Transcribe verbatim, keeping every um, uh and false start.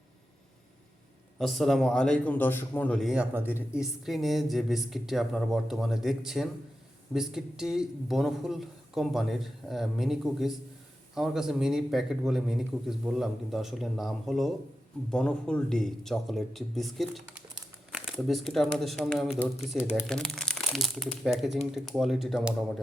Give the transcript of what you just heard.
আসসালামু আলাইকুম দর্শক মণ্ডলী, আপনাদের স্ক্রিনে যে বিস্কিটটি আপনারা বর্তমানে দেখছেন, বিস্কিটটি বনফুল কোম্পানির মিনি কুকিজ। আমার কাছে মিনি প্যাকেট বলে মিনি কুকিজ বললাম, কিন্তু আসলে নাম হলো বনফুল D chocolate biscuit. তো বিস্কিট আপনাদের সামনে আমি ধরতেছি, দেখেন বিস্কিটের প্যাকেজিংটি কোয়ালিটিটা মোটামুটি।